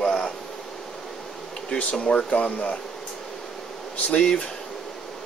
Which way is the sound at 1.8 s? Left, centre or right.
Left.